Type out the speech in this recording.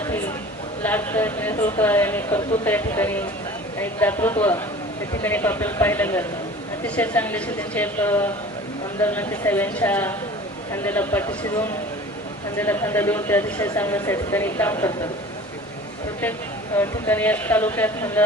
लाडकं नेतृत्व आणि कर्तृत्व या ठिकाणी आणि दातृत्व या ठिकाणी आपल्याला पाहायला मिळतं. अतिशय चांगले असे त्यांचे एक आमदार लंके साहेब यांच्या खांद्याला पाठीशी देऊन, खांद्याला खांदा देऊन ते अतिशय चांगलं त्या ठिकाणी काम करतात. प्रत्येक ठिकाणी या तालुक्यात म्हणलं.